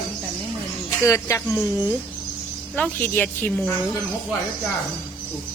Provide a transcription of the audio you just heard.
กันในมือนี้ เกิดจากหมู เล่าขี้เดียดขี้หมู เกิน600แล้วจ้า